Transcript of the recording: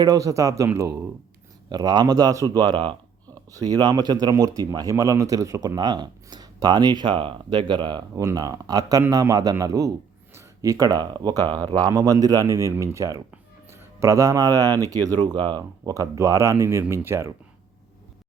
7వ శతాబ్దంలో రామదాసు ద్వారా శ్రీరామచంద్రమూర్తి మహిమలను తెలుసుకున్న తానీషా దగ్గర ఉన్న అక్కన్న మాదన్నలు ఇక్కడ ఒక రామ మందిరాన్ని నిర్మించారు. ప్రధానాలయానికి ఎదురుగా ఒక ద్వారాన్ని నిర్మించారు.